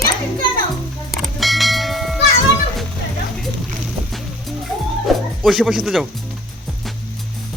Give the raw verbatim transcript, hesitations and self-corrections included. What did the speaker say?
ওই সে সাথে যাও।